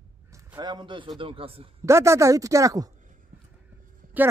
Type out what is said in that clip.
Hai amândoi să o dăm ca să... Da, da, da, uite chiar acum. Chiar.